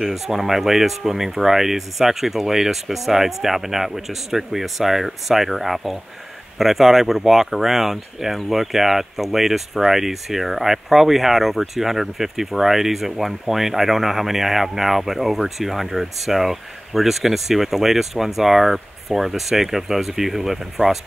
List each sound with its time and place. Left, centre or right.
0.0 s speech: centre